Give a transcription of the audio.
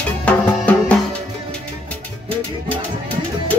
De mi corazoncito.